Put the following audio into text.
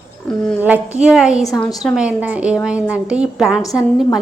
లక్కీగా ఈ సంవత్సరం ఏమైందంటే ఈ ప్లాంట్స్ అన్నీ మళ్ళీ.